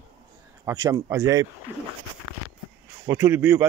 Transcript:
Akşam acayip oturdu büyük.